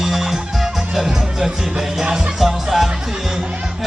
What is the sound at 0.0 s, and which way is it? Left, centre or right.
Music, centre.